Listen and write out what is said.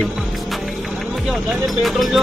में क्या होता है कि पेट्रोल जो।